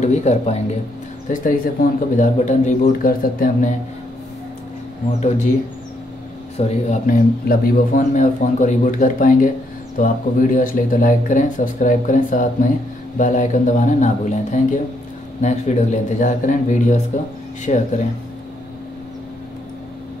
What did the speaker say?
भी कर पाएंगे। तो इस तरीके से फ़ोन को without button reboot कर सकते हैं अपने मोटो जी सॉरी अपने वीवो फ़ोन में और फ़ोन को रीबूट कर पाएंगे। तो आपको वीडियो अच्छी लगी तो लाइक करें, सब्सक्राइब करें, साथ में बेल आइकन दबाना ना भूलें। Thank you. Next video के लिए इंतज़ार करें, वीडियोस को शेयर करें।